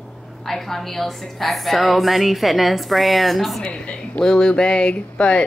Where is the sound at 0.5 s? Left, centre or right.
Centre.